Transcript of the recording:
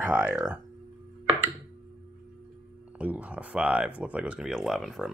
Higher. Ooh, a 5. Looked like it was going to be 11 for a